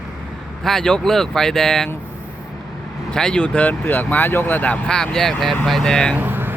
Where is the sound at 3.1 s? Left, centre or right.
Centre.